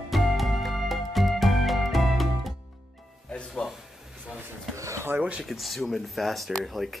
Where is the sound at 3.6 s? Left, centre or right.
Centre.